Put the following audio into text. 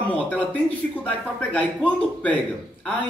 A moto, ela tem dificuldade para pegar e quando pega, a